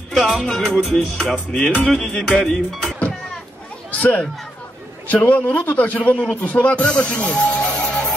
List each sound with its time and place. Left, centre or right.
0.1 s music: centre
1.3 s music: centre
4.0 s a man's voice: left